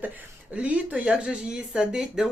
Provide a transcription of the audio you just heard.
Літо, як же ж її садить, де.